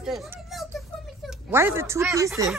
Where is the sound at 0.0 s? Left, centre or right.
Centre.